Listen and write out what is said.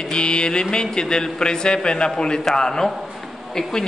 Di elementi del presepe napoletano e quindi.